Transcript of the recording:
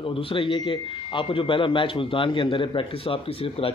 और दूसरा ये कि आपको जो पहला मैच मुल्तान के अंदर है, प्रैक्टिस आपकी सिर्फ कराची।